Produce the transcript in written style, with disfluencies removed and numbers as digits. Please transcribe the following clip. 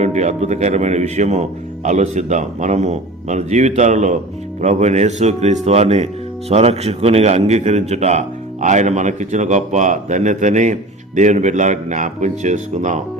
అద్భుతకరమైన విషయము ఆలోచిద్దాం. మనము మన జీవితాలలో ప్రభు అయిన యేసు క్రీస్తు వారిని స్వరక్షకునిగా అంగీకరించుట ఆయన మనకిచ్చిన గొప్ప ధన్యతని దేవుని బిడ్డలారా జ్ఞాపకం చేసుకుందాం.